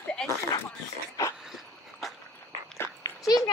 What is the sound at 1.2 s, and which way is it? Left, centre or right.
Speech, left.